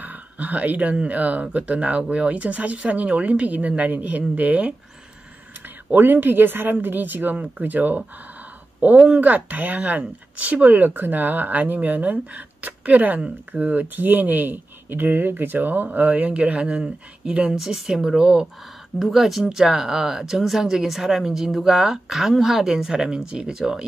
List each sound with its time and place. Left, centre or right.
0.0 s speech: right
5.9 s speech: right
9.2 s speech: right
16.7 s speech: centre
18.9 s speech: centre